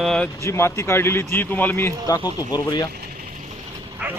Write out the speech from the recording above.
जी माती काढलेली ती तुम्हाला मी दाखवतो, बरोबर या.